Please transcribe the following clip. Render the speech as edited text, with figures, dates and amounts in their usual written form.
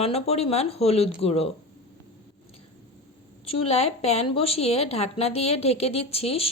সামান্য পরিমাণ হলুদ গুঁড়ো। চুলায় প্যান বসিয়ে ঢাকনা দিয়ে ঢেকে দিচ্ছি।